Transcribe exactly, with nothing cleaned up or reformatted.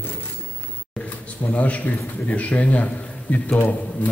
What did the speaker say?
Smo našli rješenja i to na